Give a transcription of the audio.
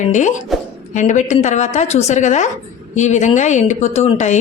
అండి. ఎండబెట్టిన తర్వాత చూసారు కదా, ఈ విధంగా ఎండిపోతూ ఉంటాయి.